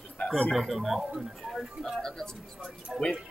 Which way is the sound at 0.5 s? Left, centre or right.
Centre.